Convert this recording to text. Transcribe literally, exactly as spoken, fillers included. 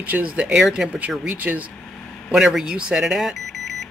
Reaches, the air temperature reaches whatever you set it at.